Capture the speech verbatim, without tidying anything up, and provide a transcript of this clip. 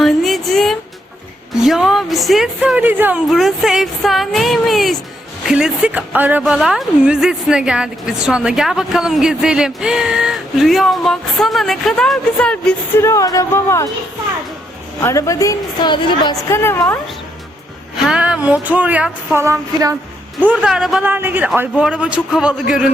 Anneciğim, ya bir şey söyleyeceğim. Burası efsaneymiş. Klasik arabalar müzesine geldik biz şu anda. Gel bakalım gezelim. Rüya baksana ne kadar güzel bir sürü araba var. Araba değil mi sadece, başka ne var? Ha, motor yat falan filan. Burada arabalarla ilgili. Ay bu araba çok havalı görünüyor.